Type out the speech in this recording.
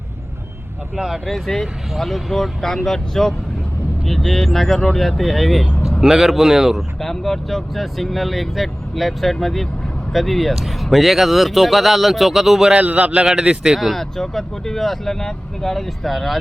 आपला ॲड्रेस आहे वालूज रोड, कामगार चौक, की जे नगर रोड जाते हायवे. नगर पुणे रोड. कामगार चौकच्या signal exact left साईडमध्ये कधी बी असतं. म्हणजे एखादं जर चौकात आलं आणि चौकात उभं राहिलं तर आपल्या गाड्या दिसते इथून. हा, चौकात कुठे बी असलं ना तर गाड्या दिसतात.